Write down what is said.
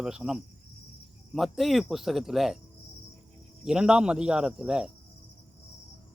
வசனம் மத்தேயு புஸ்தகத்தில் 2ஆம் அதிகாரத்தில்.